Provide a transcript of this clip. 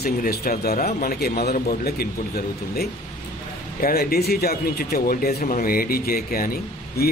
Register ద్వారా మనకి mother బోర్డులోకి input జరుగుతుంది. డీసీ జాక్ నుంచి వచ్చే వోల్టేజ్ని మనం ఏడీజేకే అని, ఈ